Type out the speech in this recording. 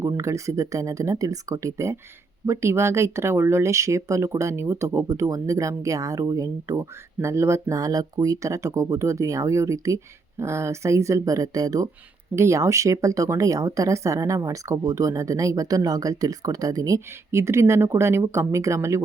ಗುಂಡುಗಳು ಸಿಗುತ್ತೆ ಅನ್ನೋದನ್ನು ತಿಳಿಸ್ಕೊಟ್ಟಿದ್ದೆ. ಬಟ್ ಇವಾಗ ಈ ಥರ ಒಳ್ಳೊಳ್ಳೆ ಶೇಪಲ್ಲೂ ಕೂಡ ನೀವು ತೊಗೋಬೋದು. 1 ಗ್ರಾಮ್ಗೆ 6, 8, 44 ಈ ಥರ ತೊಗೋಬೋದು. ಅದು ಯಾವ್ಯಾವ ರೀತಿ ಸೈಜಲ್ಲಿ ಬರುತ್ತೆ, ಅದು ಹಾಗೆ ಯಾವ ಶೇಪಲ್ಲಿ ತೊಗೊಂಡ್ರೆ ಯಾವ ಥರ ಸರನ ಮಾಡಿಸ್ಕೋಬೋದು ಅನ್ನೋದನ್ನು ಇವತ್ತೊಂದು ಲಾಗಲ್ಲಿ ತಿಳಿಸ್ಕೊಡ್ತಾ ಇದ್ದೀನಿ. ಇದರಿಂದನೂ ಕೂಡ ನೀವು ಕಮ್ಮಿ ಗ್ರಾಮಲ್ಲಿ.